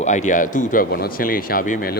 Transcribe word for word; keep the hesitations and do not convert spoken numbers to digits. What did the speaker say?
Idea သူ့အတွက်ပေါ့နော်သီချင်းလေးရှာပေးမယ်။